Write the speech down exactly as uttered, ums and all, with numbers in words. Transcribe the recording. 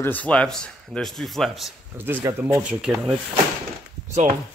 There's flaps, and there's three flaps, because this got the mulcher kit on it. So.